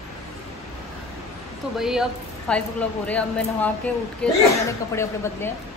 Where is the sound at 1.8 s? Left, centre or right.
Centre.